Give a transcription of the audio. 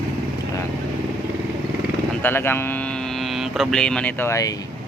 Ayan. Ang talagang problema nito ay